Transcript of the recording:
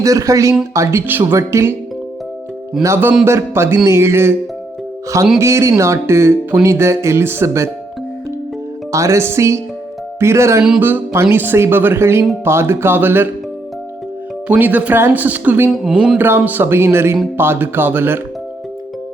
புனிதர்களின் அடிச்சுவட்டில் November 17 Hungary நாட்டு புனித Elizabeth அரசி, பிறரன்பு பணி செய்பவர்களின் பாதுகாவலர், புனித பிரான்சிஸ்குவின் மூன்றாம் சபையினரின் பாதுகாவலர்.